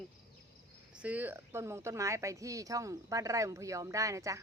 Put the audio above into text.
ซื้อต้นมงต้นไม้ไปที่ช่องบ้านไร่มพยอมได้นะจ๊ะ